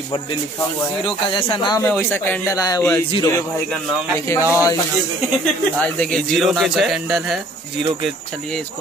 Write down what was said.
Birthday लिखा हुआ है। जीरो का जैसा नाम है वैसा कैंडल आया हुआ है। जीरो भाई का नाम देखिएगा आज देखिए जीरो नाम का कैंडल है। जीरो के। चलिए इसको।